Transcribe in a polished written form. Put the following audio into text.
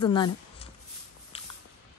തിന്നാൻ.